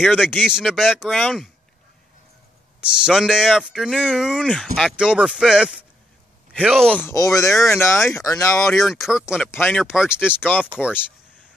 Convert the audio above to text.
Hear the geese in the background? Sunday afternoon, October 5th. Hill over there and I are now out here in Kirkland at Pioneer Parks Disc Golf Course.